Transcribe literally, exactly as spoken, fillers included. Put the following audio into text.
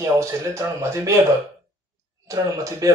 એટલે ત્રણમાંથી બે ભાગ, ત્રણમાંથી બે.